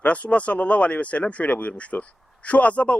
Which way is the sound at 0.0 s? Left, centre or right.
Left.